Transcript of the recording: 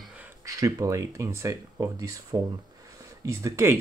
888 inside of this phone is the case.